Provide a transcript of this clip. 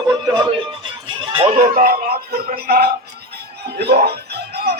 করতে হবে, অযথা রাগ করবেন না এবং।